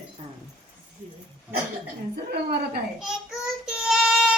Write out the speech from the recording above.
सरळ वरत आहे.